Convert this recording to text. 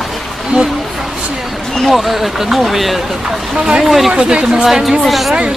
Вот, но, это новые, этот дворик, вот это молодежь.